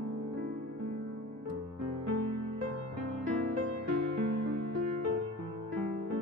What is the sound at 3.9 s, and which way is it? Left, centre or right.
Music, right.